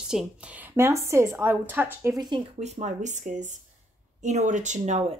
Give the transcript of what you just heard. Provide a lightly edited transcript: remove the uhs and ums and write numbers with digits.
Interesting. Mouse says, I will touch everything with my whiskers in order to know it.